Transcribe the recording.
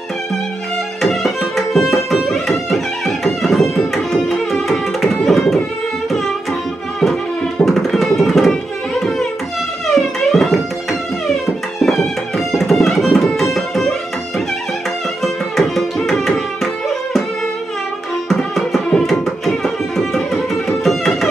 (no speech)